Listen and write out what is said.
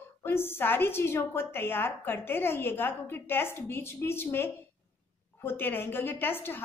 उन सारी चीज़ों को तैयार करते रहिएगा, क्योंकि टेस्ट बीच बीच में होते रहेंगे और ये टेस्ट।